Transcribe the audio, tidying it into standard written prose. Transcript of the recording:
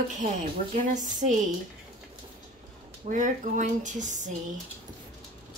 Okay, we're going to see. We're going to see.